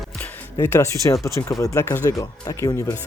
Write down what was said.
No i teraz ćwiczenia odpoczynkowe dla każdego, takie uniwersalne.